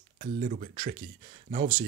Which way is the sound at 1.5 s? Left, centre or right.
Centre.